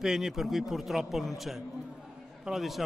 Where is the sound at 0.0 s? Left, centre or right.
Centre.